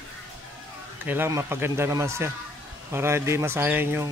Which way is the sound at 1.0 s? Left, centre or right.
Centre.